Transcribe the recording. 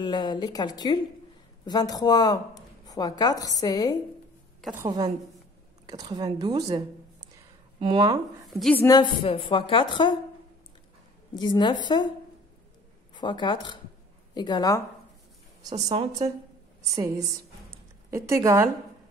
Les calculs. 23 fois 4, c'est 80, 92, moins 19 fois 4, 19 fois 4 égale à 76, est égal.